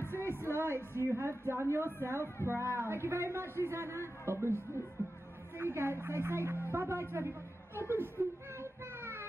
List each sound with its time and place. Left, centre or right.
0.2 s music: right
0.6 s a man's voice: right
8.5 s a sound: right